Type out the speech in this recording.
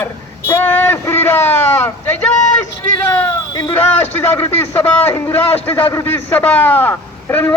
जय श्रीराम. जय जय श्रीराम. हिंदू राष्ट्र जागृती सभा, हिंदू राष्ट्र जागृती सभा. रविवार.